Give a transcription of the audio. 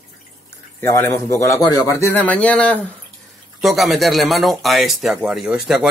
Ya valemos un poco el acuario. A partir de mañana toca meterle mano a este acuario. Este acuario.